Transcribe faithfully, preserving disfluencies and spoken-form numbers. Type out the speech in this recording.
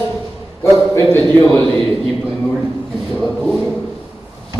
Как это делали и при нулевых температурах.